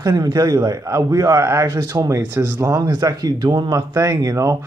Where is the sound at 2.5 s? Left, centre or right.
Right.